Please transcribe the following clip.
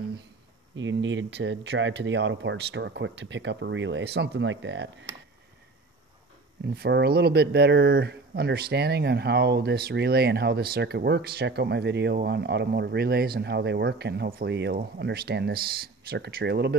You needed to drive to the auto parts store quick to pick up a relay, something like that. And for a little bit better understanding on how this relay and how this circuit works, check out my video on automotive relays and how they work, and hopefully you'll understand this circuitry a little bit.